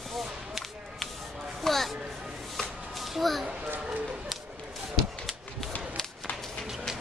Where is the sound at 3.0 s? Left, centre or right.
Centre.